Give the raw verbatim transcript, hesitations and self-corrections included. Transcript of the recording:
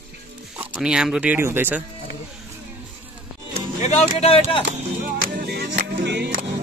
अनि हाम्रो रेडी हुँदैछ।